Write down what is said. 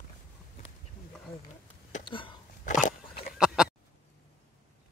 Try and get over it.